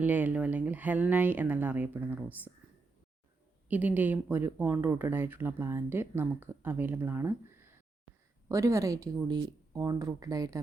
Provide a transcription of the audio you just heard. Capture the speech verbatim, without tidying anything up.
Yellow അല്ലെങ്കിൽ ഹെൽനായി എന്നെല്ലാം അറിയപ്പെടുന്ന റോസ്. ഇതിന്റെയും ഒരു ഓൺ റൂട്ടഡ് ആയിട്ടുള്ള പ്ലാന്റ് നമുക്ക് അവൈലബിൾ ആണ്. ഒരു വെറൈറ്റി കൂടി ഓൺ റൂട്ടഡ് ആയിട്ട്.